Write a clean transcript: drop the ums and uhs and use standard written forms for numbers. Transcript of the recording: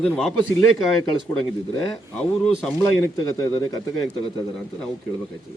ಅದನ್ನು ವಾಪಸ್ ಇಲ್ಲೇ ಕಳಿಸ್ಕೊಡಂಗಿದ್ದಿದ್ರೆ ಅವರು ಸಂಬಳ ಏನಕ್ಕೆ ತಗೋತಾ ಇದ್ದಾರೆ, ಕತ್ತಕ ಯಾಕೆ ತಗೋತಾ ಇದ್ದಾರೆ ಅಂತ ನಾವು ಕೇಳಬೇಕಾಯ್ತದೆ.